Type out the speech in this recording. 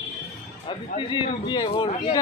Aditi जी रुकिए, hold.